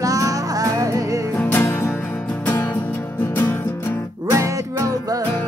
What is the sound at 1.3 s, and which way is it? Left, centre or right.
Music, left.